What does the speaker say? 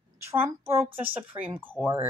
Trump broke the Supreme Court.